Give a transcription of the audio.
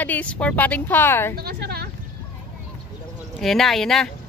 This for putting par. Ayan na, ayan na.